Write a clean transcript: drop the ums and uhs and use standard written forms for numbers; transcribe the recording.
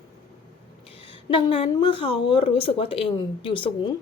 ดังนั้นเมื่อเขารู้สึกว่าตัวเองอยู่สูง